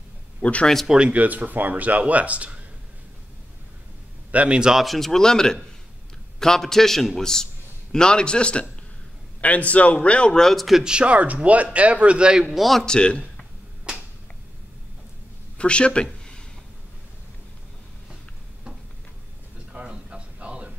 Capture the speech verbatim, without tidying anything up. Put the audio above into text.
were transporting goods for farmers out west. That means options were limited. Competition was non-existent. And so railroads could charge whatever they wanted for shipping. This car only costs a dollar.